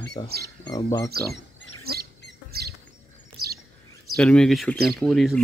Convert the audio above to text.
का बाग का। गर्मियों की छुट्टियां पूरी इस।